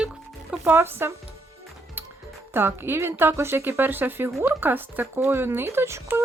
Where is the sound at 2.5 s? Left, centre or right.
Right.